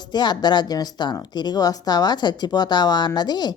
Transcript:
వస్తే అర్ధరాజ్యం ఇస్తాను, తిరిగి వస్తావా చచ్చిపోతావా అన్నది.